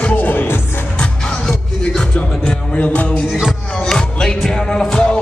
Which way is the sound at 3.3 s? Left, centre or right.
Centre.